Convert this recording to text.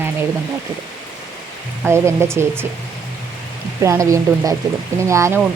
ഞാനായിരുന്നു ഉണ്ടാക്കിയത്. അതായത് എന്റെ ചേച്ചി. ഇപ്പോഴാണ് വീണ്ടും ഉണ്ടാക്കിയത്. പിന്നെ ഞാനും.